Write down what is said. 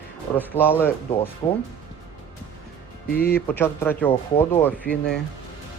Розклали доску. І початок третього ходу Афіни.